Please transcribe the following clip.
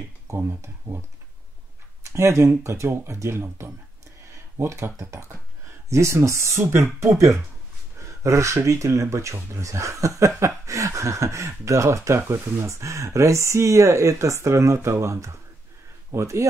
Комнаты. Вот. И один котел отдельно в доме. Вот как-то так. Здесь у нас супер-пупер расширительный бачок, друзья. Да, вот так вот у нас. Россия — это страна талантов. Вот. И